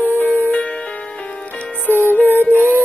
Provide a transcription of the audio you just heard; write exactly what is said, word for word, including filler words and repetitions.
S'éloigner.